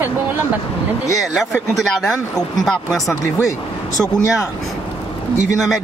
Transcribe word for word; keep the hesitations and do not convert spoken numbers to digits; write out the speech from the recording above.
Bon, la m bat. Yeah, lè fèk monte ladan, ou m pa pran sant li vre. So kounya, i vin anmède.